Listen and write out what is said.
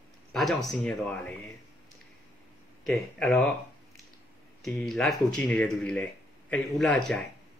ဘာကြောင့်ဆင်းရဲသွားလဲ။ကဲအဲ့တော့ဒီ live ကိုကြည့်နေတဲ့သူတွေလည်းအဲ့ဒီဦးလှကြိုင်